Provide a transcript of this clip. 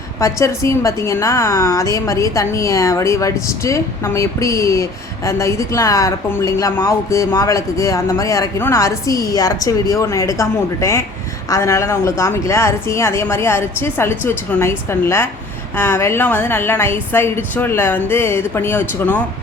பச்சரிசியும் பார்த்திங்கன்னா அதே மாதிரியே தண்ணியை வடிச்சிட்டு நம்ம எப்படி அந்த இதுக்கெலாம் அரைப்போம் இல்லைங்களா, மாவுக்கு மாவிளக்குக்கு அந்த மாதிரி அரைக்கணும். நான் அரிசி அரைச்ச வீடியோ நான் எடுக்காமல் விட்டுட்டேன், அதனால் நான் உங்களுக்கு காமிக்கல. அரிசியும் அதே மாதிரி அரைச்சி சலிச்சு வச்சுக்கணும் நைஸ் கண்ணில். வெல்லம் வந்து நல்லா நைஸாக இடிச்சோ இல்லை வந்து இது பண்ணியோ வச்சுக்கணும்.